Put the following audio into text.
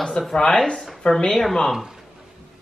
A surprise? For me or Mom?